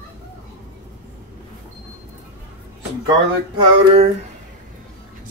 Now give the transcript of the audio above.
Some garlic powder.